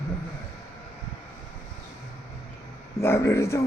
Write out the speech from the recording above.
लायब्ररीचा.